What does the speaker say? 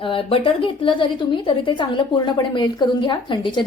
Butter घेतलं जरी तुम्ही तरी ते चांगलं पूर्णपणे मेल्ट करून घ्या. थंडीच्या.